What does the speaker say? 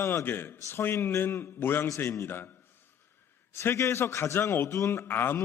당당하게 서 있는 모양새입니다. 세계에서 가장 어두운